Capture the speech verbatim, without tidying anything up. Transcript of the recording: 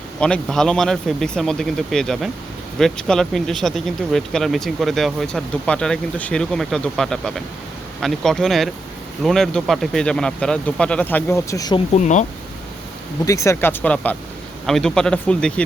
অনেক ভালো মানের ফেব্রিক্সের মধ্যে কিন্তু পেয়ে যাবেন। রেড কালার প্রিন্টের সাথে কিন্তু red colour matching করে দেওয়া হয়েছে। আর দোপাটাটা কিন্তু সেরকম একটা দোপাটা পাবেন, মানে কটনের লোনের দোপাটা পেয়ে যাবেন আপনারা। দোপাটাটা থাকবে হচ্ছে সম্পূর্ণ বুটিক্সের কাজ করা পার। আমি দোপাটাটা ফুল দেখিয়ে।